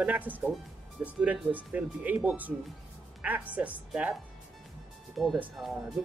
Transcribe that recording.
An access code, the student will still be able to access that, we call this Google.